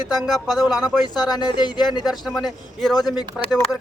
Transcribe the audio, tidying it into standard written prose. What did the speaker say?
ఖచ్చితంగా పదవులు అనుభవిస్తారనేది ఇదే నిదర్శనమని ఈ రోజు మీకు ప్రతి ఒక్కరికి.